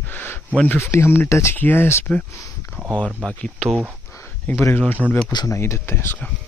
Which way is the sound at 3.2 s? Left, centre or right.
Centre.